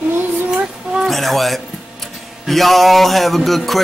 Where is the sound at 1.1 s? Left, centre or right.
Centre.